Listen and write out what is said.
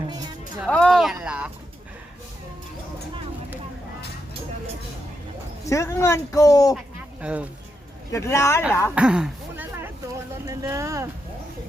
โอ้ เปลี่ยนเหรอ ซื้อเงินกู เออ เดือดร้อนเหรอ ตัวรถเด้อ